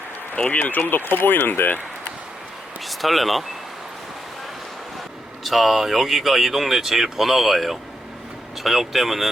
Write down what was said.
여기는 좀 더 커 보이는데 비슷할래나? 자, 여기가 이 동네 제일 번화가예요. 저녁 때문은.